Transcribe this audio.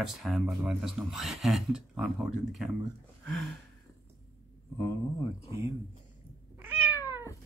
Hand, by the way, that's not my hand. I'm holding the camera. Oh, cute.